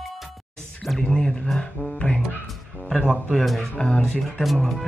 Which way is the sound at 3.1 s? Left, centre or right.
Centre.